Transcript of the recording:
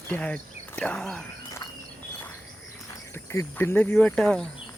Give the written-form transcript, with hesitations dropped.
കിട്ടില്ല വ്യൂ ഏട്ടാ.